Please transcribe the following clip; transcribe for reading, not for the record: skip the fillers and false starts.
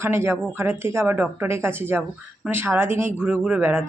ওখানে যাব, ওখানের থেকে আবার ডক্টরের কাছে যাব, মানে সারাদিন এই ঘুরে ঘুরে বেড়াতে।